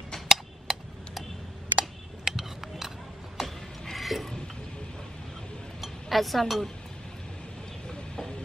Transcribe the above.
Add salad.